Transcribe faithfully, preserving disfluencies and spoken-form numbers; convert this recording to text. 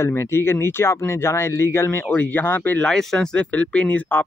में, ठीक है। नीचे आपने जाना है लीगल में और यहाँ पे लाइसेंस फिलिपीन आप।